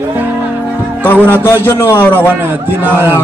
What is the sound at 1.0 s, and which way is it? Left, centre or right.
A man's voice, left.